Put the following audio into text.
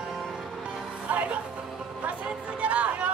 走り続けろ。